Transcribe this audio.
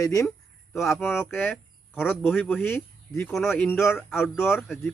দিম। তো আপোনালোকে ঘৰত বহি বহি যিকোনো ইনডোৰ, আউটডোৰ।